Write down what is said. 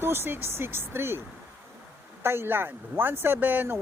2663. Thailand, 17.